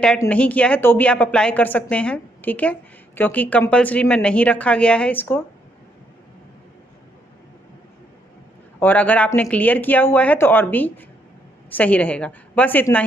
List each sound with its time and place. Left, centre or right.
0.0 s speech: centre
8.7 s speech: centre